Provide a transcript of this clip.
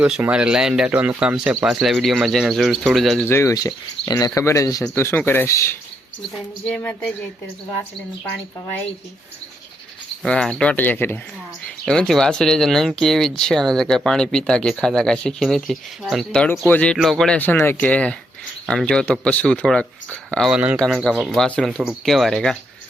છું, મારે લાઈન દાટવાનું કામ છે. પાછલા વિડીયોમાં જેને જરૂર થોડું જાજુ જોયું છે એને ખબર જ હશે. તું શું કરેશ? બધાને જય માતાજી. અત્યારે તો વાસળીનું પાણી પવાય હતી. વાહ, ટોટિયા કરી. હા. એવું નથી, વાસળી તો નંકી એવી જ છે અને કઈ પાણી પીતા કે ખાતા કાંઈ શીખી નથી. અને તડકો જ એટલો પડે છે ને કે આમ જો તો પશુ થોડાક આવા નંકા નંકા વાસરું થોડુંક કેવા રે કા.